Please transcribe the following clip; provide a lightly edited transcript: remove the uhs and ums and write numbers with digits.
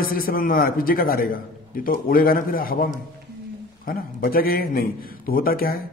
से संबंध बना, फिर जे क्या करेगा, ये तो उड़ेगा ना फिर हवा में, है ना, बचा के नहीं। तो होता क्या है?